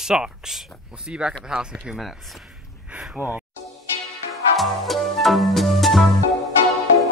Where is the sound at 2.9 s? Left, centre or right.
Right.